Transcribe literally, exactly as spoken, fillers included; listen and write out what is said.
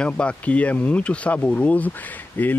Jambaqui é muito saboroso, ele